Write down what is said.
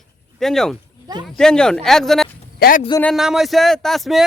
তিনজন, তিনজন। একজনের নাম হয়েছে তাসমিন।